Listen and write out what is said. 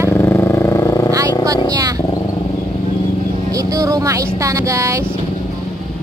Ikonnya. Itu rumah istana guys.